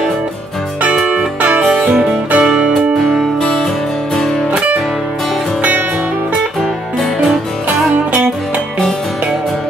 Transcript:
(no speech)